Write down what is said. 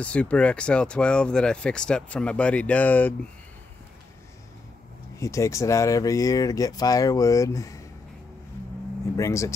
The Super XL12 that I fixed up for my buddy Doug. He takes it out every year to get firewood. He brings it